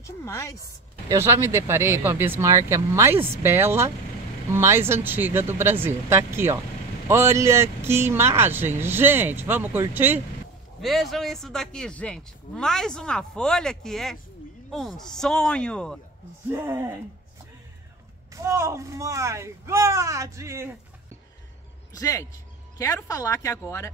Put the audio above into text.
Demais. Eu já me deparei com a Bismarckia mais bela, mais antiga do Brasil. Tá aqui, ó. Olha que imagem, gente. Vamos curtir? Vejam isso daqui, gente. Mais uma folha que é um sonho. Gente. Oh my God! Gente, quero falar que agora